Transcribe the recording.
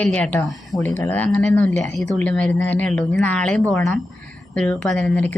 ഇല്ല കേട്ടോ, ഗുളികൾ അങ്ങനെയൊന്നുമില്ല, ഈ തുള്ളി മരുന്ന് തന്നെ ഉള്ളൂ. ഇനി നാളെയും പോകണം, ഒരു 11:30-ക്ക്.